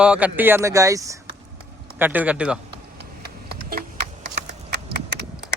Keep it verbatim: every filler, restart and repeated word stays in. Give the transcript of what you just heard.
Cut ചെയ്യാന്ന് guys. Cut ചെയ്ത്, cut ചെയ്തോ.